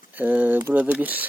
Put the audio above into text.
Burada bir